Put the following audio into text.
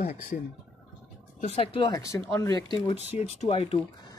Hexene. So cyclohexene on reacting with CH2I2.